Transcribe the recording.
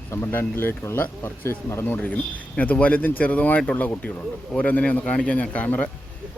സമ്മർലാൻഡിലേക്കുള്ള purchase നടന്നുകൊണ്ടിരിക്കുന്നു. ഇതിനകത്ത് വലുതും ചെറുതുമായിട്ടുള്ള കുട്ടികളുണ്ട്. ഓരോന്നിനെ ഒന്ന് കാണിക്കാൻ ഞാൻ ക്യാമറ.